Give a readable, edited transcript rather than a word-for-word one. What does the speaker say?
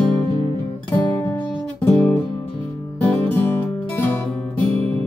(no speech)